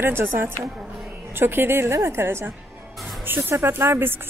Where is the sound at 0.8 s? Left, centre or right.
Centre.